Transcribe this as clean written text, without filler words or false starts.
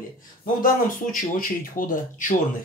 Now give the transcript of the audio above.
Но в данном случае очередь хода черных.